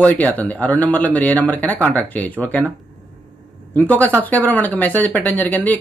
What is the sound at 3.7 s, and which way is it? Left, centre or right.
Speech, left.